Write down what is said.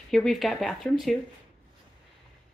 Here we've got bathroom 2.